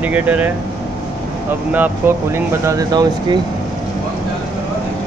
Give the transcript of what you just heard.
Indicator है। अब मैं आपको कूलिंग बता देता हूँ इसकी।